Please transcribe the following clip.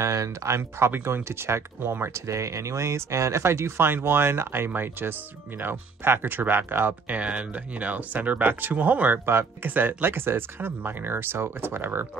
And I'm probably going to check Walmart today anyways. And if I do find one, I might just, you know, package her back up and, you know, send her back to Walmart. But like I said, it's kind of minor, so it's whatever.